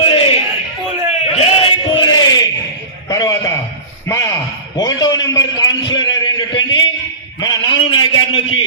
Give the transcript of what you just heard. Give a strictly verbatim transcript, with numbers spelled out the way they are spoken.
జై పూలే. తర్వాత మన ఒకటో నెంబర్ కౌన్సిలర్ అయినటువంటి మన నాను నాయక్ గారిని వచ్చి.